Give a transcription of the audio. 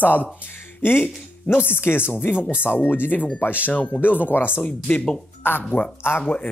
E não se esqueçam, vivam com saúde, vivam com paixão, com Deus no coração e bebam água. Água é